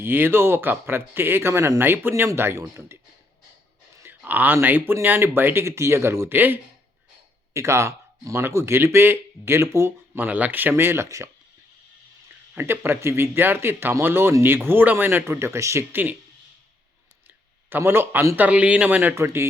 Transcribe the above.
ఏదో ఒక ప్రత్యేకమైన నైపుణ్యం దాగి ఉంటుంది. ఆ నైపుణ్యాన్ని బయటికి తీయగలిగితే ఇక మనకు గెలుపే గెలుపు, మన లక్ష్యమే లక్ష్యం. అంటే ప్రతి విద్యార్థి తమలో నిగూఢమైనటువంటి ఒక శక్తిని, తమలో అంతర్లీనమైనటువంటి.